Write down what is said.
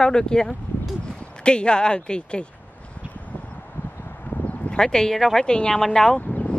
Đâu được gì đâu. Kỳ kỳ kỳ. Phải kỳ đâu phải kỳ nhà mình đâu.